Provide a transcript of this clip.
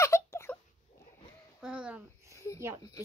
Well, yeah.